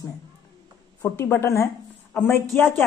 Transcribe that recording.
में 40 बटन है। अब मैं क्या क्या